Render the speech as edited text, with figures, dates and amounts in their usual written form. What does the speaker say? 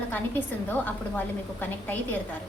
అనిపిస్తుందో అప్పుడు వాళ్ళు మీకు కనెక్ట్ అయ్యి తీరుతారు.